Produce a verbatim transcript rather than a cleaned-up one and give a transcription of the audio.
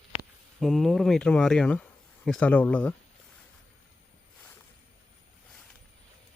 മുന്നൂറ് മീറ്റർ മാറിയാണ് ഈ സ്ഥലം ഉള്ളത്.